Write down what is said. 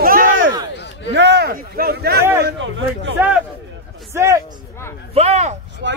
10, 9, 8, 7, 6, 5.